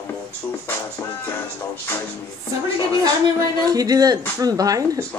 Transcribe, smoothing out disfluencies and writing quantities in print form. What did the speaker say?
Somebody get behind me right now. Can you do that from behind?